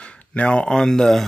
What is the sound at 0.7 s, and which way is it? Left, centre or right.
Speech, centre.